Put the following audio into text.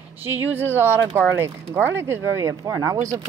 She uses a lot of garlic. Garlic is very important. I was surprised.